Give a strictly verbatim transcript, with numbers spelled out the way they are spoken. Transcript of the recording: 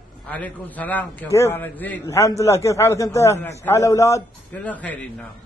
عليكم السلام، كيف كيف حالك زين؟ الحمد لله، كيف حالك انت؟ حال أولاد؟ كله خير نعم.